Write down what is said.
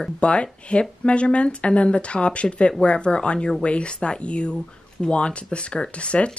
Butt, hip measurements, and then the top should fit wherever on your waist that you want the skirt to sit.